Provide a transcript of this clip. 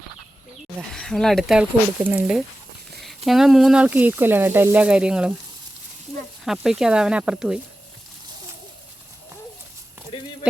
നമ്മൾ അടുത്ത ആൾക്ക് കൊടുക്കുന്നുണ്ട്. ഞങ്ങൾ മൂന്നാൾക്ക് ഈക്വലാണ് കേട്ടോ എല്ലാ കാര്യങ്ങളും. അപ്പോഴേക്കും അത് അവൻ അപ്പുറത്ത് പോയി.